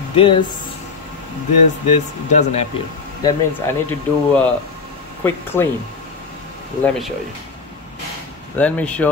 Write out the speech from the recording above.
This doesn't appear. That means I need to do a quick clean. Let me show you.